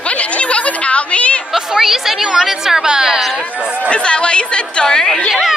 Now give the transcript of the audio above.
What, you went without me? Before you said you wanted Starbucks. Is that why you said don't? Yeah.